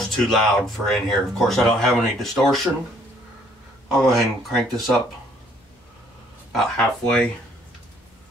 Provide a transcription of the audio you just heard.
It's too loud for in here. Of course, I don't have any distortion. I'll go ahead and crank this up about halfway.